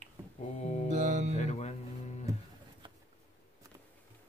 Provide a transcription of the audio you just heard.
Ooh, pay to win.